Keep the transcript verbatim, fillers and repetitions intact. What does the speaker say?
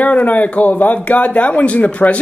God, that one's in the present.